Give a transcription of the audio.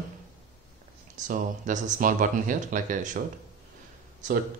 So there's a small button here like I showed. So it